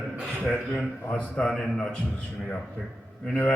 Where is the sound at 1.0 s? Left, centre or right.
Centre.